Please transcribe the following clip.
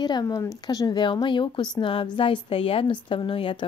Kažem, veoma je ukusno, a zaista je jednostavno i eto,